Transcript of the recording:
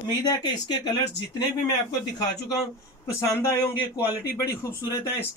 उम्मीद है कि इसके कलर्स जितने भी मैं आपको दिखा चुका हूँ पसंद आए होंगे। क्वालिटी बड़ी खूबसूरत है।